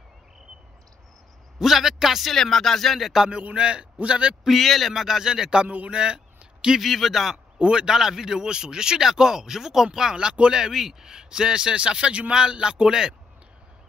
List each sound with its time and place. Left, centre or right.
1.6 s speech: centre
2.3 s speech: centre
3.3 s a man's voice: right
4.5 s a man's voice: centre
5.7 s a man's voice: right
6.8 s speech: centre
7.5 s a man's voice: centre
10.6 s a man's voice: centre